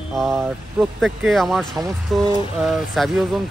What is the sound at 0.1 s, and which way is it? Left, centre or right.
Speech, centre.